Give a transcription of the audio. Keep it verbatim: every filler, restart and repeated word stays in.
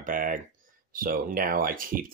Bag. So now I keep